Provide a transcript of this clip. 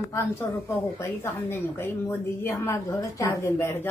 500 रुपये को कही तो हमने नहीं कही मोदी जी हमारे धोरे 4 दिन बैठ जाओ।